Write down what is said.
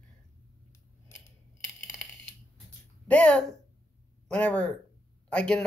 Then, whenever I get it